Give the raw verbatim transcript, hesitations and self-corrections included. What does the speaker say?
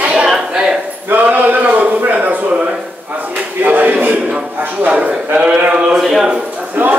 No, no, ya me acostumbré a andar solo, ¿eh? Ah, sí. Sí, sí, sí. Ayúdalo. Ya lo ganaron dos veces. No.